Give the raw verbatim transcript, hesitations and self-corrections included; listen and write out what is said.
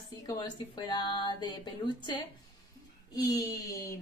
Así como si fuera de peluche. Y